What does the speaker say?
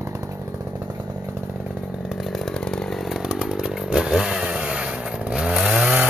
(no speech)